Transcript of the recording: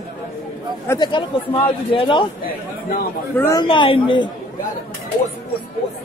I take a little small video, you know? Remind me.